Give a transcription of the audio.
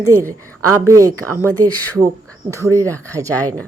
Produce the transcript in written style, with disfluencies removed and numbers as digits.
আমাদের আবেগ, আমাদের শোক ধরে রাখা যায় না।